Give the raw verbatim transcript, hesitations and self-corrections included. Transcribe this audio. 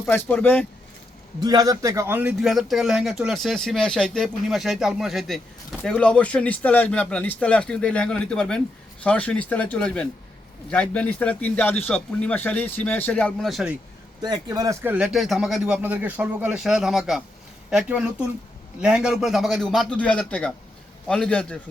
Price পড়বে দুই হাজার টাকা, অনলি দুই হাজার টাকা লেহেঙ্গা চলে আসছে সীমায়া শাড়িতে, পূর্ণিমা শাড়িতে, আলপনা শাড়িতে। এগুলো অবশ্যই নিচতলায় আসবেন আপনারা, নিচতলায় আসলে কিন্তু এই লেহেঙ্গাগুলো নিতে পারবেন। সরাসরি নিচতলায় চলে আসবেন। জাহিদ ভাই নিচতলায় তিনটে আদি সব, পূর্ণিমা শাড়ি, সীমায়া শাড়ি, আলপনা শাড়ি। তো একেবারে আজকে লেটেস্ট ধামাকা দিব আপনাদেরকে, সর্বকালের সেরা ধামাকা, একেবারে নতুন লেহেঙ্গার উপরে ধামাকা দিব, মাত্র দুই হাজার টাকা, অনলি দুই হাজার টাকা।